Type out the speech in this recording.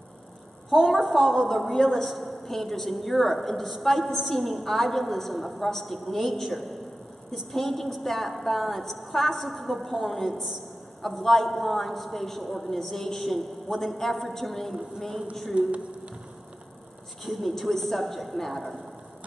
Homer followed the realist painters in Europe, and despite the seeming idealism of rustic nature, his paintings balance classical components of light, line, spatial organization with an effort to remain true, to his subject matter.